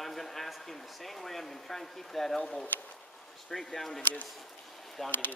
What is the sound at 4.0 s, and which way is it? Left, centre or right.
Speech, left.